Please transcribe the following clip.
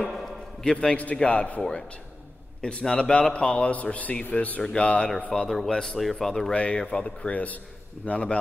Give thanks to God for it. It's not about Apollos or Cephas or God or Father Wesley or Father Ray or Father Chris. It's not about